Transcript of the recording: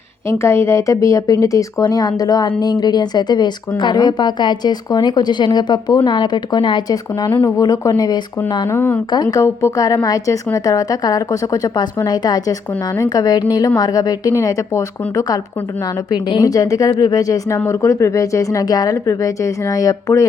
ఇంకా ఇదైతే బియ్య పిండి తీసుకొని అందులో అన్ని ఇంగ్రీడియంట్స్ అయితే వేసుకున్నాను. కరివేపాకు యాడ్ చేసుకొని కొంచెం శనగపప్పు నానబెట్టుకొని యాడ్ చేసుకున్నాను. నువ్వులు కొన్ని వేసుకున్నాను. ఇంకా ఉప్పు కారం యాడ్ చేసుకున్న తర్వాత కలర్ కోసం కొంచెం పసుపును అయితే యాడ్ చేసుకున్నాను. ఇంకా వేడి నీళ్ళు మరగబెట్టి నేనైతే పోసుకుంటూ కలుపుకుంటున్నాను పిండి. నేను జంతికలు ప్రిపేర్ చేసిన, మురుకులు ప్రిపేర్ చేసిన, గ్యారెలు ప్రిపేర్ చేసిన ఎప్పుడు.